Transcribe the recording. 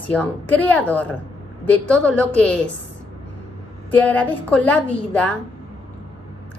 Creador de todo lo que es. Te agradezco la vida.